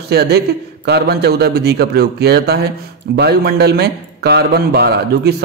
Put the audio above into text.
सबसे अधिक कार्बन 14 विधि का प्रयोग किया जाता है। वायुमंडल में कार्बन 12 जो कि